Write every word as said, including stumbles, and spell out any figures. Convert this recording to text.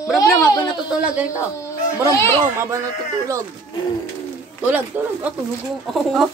Bro, bro, habang natutulog, ganito. Bro, bro, habang natutulog. Tulog, tulog. Oh, tulog. Oh.